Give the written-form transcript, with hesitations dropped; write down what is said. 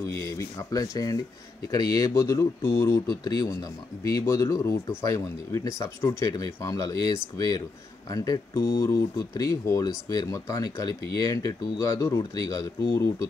AB apply చేయండి. ఇక్కడ ఏ బదులు 2 √3 ఉందమ్మా, బి బదులు √5 ఉంది. వీటిని సబ్స్టిట్యూట్ చేయటం ఈ ఫార్ములాలో. ఏ స్క్వేర్ అంటే 2 √3 హోల్ స్క్వేర్, మొత్తానికి కలిపి ఏ అంటే 2 కాదు, √3 కాదు, 2 రూట్.